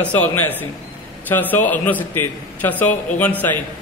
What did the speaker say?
679, 669, 659.